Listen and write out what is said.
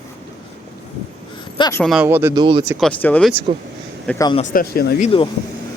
Теж вона виводить до вулиці Костя Левицького, яка в нас теж є на відео.